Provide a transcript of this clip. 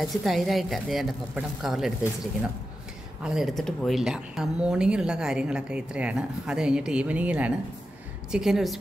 തൈരായിട്ട് അതേണ്ട പപ്പടം കവറിലെടുത്ത് വെച്ചിരിക്കുന്നു. ആളത് എടുത്തിട്ട് പോയില്ല. മോർണിംഗിലുള്ള കാര്യങ്ങളൊക്കെ ഇത്രയാണ്. അത് കഴിഞ്ഞിട്ട് ഈവനിങ്ങിലാണ് ചിക്കൻ ഒരു.